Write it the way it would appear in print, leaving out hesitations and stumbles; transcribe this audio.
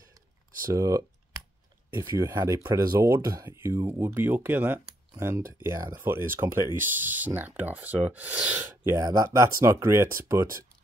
So if you had a Predazord, you would be okay there. And yeah, the foot is completely snapped off. So yeah, that's not great, but